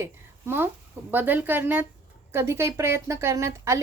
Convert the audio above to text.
मग बदल करण्यात कधी काही प्रयत्न करण्यात आले.